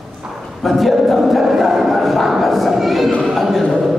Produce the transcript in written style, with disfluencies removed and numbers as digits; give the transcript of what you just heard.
Pathian thangṭhatnak ah hla kan sak an ti lo.